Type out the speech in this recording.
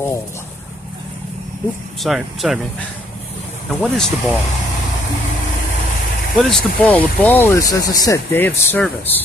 Ball. Oops, sorry, mate. And what is the ball? What is the ball? The ball is, as I said, day of service.